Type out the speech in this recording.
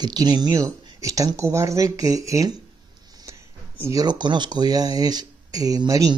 Que tiene miedo. Es tan cobarde que él, yo lo conozco ya, es Marín.